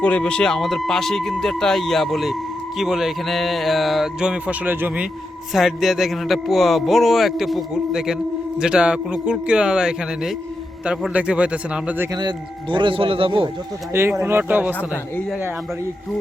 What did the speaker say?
পরিবেশে আমাদের পাশেই কিন্তু একটা ইয়া বলে কি বলে এখানে জমি, ফসলের জমি, সাইড দিয়ে দেখেন একটা বড় একটা পুকুর দেখেন, যেটা কোনো কুলকিনারা এখানে নেই। তারপর দেখতে পাইতেছেন আমরা যেখানে দূরে চলে যাব এই কোনো একটা অবস্থা নাই। এই জায়গায় আমরা একটু।